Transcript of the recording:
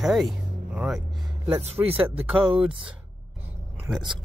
Okay, all right, let's reset the codes. Let's